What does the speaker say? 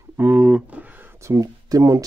Zum Demontieren.